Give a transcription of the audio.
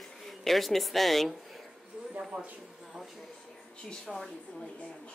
There's Miss Thing. Now watch her, watch her. She started to lay down.